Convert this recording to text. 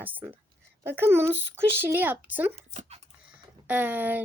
Aslında. Bakın bunu squishy'li yaptım.